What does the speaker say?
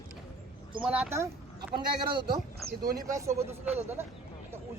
तुम्हाला आता आपण काय करत होतो की दोन्ही पाय सोबत उचलत होतो ना, आता.